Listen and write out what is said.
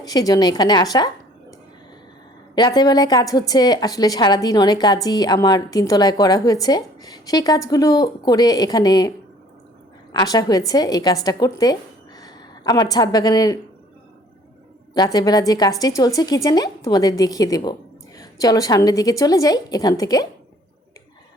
সেজন্য এখানে আসা। রাতের বেলায় কাজ হচ্ছে, আসলে সারাদিন অনেক কাজই আমার তিনতলায় করা হয়েছে, সেই কাজগুলো করে এখানে আসা হয়েছে এই কাজটা করতে। আমার ছাদ বাগানের রাতের বেলা যে কাজটি চলছে কিচেনে তোমাদের দেখিয়ে দেব। চলো সামনের দিকে চলে যাই এখান থেকে।